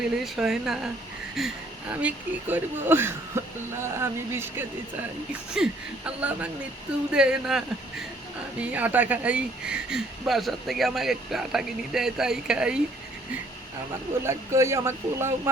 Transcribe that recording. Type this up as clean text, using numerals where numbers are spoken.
ছেলে হয় না। আমি কি করব আল্লাহ, আমি বিষ খেতে চাই। আল্লাহ আমাকে মৃত্যু দেয় না। আমি আটা খাই, বাসার থেকে আমাকে একটা আটা কিনে দেয়, তাই খাই। আমার পোলা কই, আমার পোলাও।